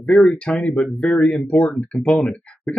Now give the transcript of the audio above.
Very tiny but very important component. We